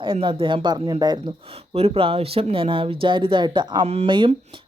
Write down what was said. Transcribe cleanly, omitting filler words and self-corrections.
എന്ന് അദ്ദേഹം പറഞ്ഞിട്ടുണ്ടായിരുന്നു. ഒരു പ്രാവശ്യം ഞാൻ അവിചാരിതമായിട്ട് അമ്മയും